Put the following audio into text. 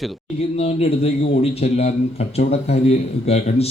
ഇരിക്കുന്നവന്റെ അടുത്തേക്ക് ഓടിച്ചെല്ലാൻ കച്ചവടക്കാർ.